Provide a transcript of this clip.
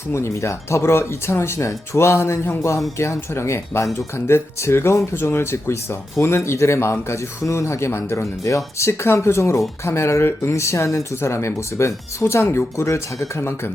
후문입니다. 더불어 이찬원 씨는 좋아하는 형과 함께 한 촬영에 만족한 듯 즐거운 표정을 짓고 있어 보는 이들의 마음까지 훈훈하게 만들었는데요. 시크한 표정으로 카메라를 응시하는 두 사람의 모습은 소장 욕구를 자극할 만큼